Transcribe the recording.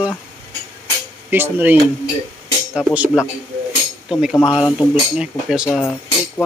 Piston ring. Tapos black. Ito may kamahalan tong black niya compare sa click.